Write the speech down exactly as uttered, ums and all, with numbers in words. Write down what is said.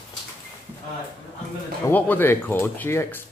Alright, I'm gonna And what were they called? G X.